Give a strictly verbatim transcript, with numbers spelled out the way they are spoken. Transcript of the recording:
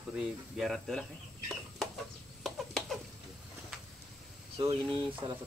Spray biar rata lah eh. So ini salah satu.